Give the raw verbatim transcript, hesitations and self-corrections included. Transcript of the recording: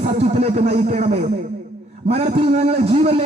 സത്യത്തിലേക്ക് നയിക്കണമേ. മരണത്തിൽ നിന്ന് ഞങ്ങളെ ജീവനിലേക്ക്.